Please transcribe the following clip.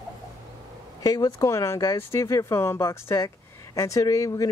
Hey, what's going on, guys? Steve here from Unbox Tech, and today we're going to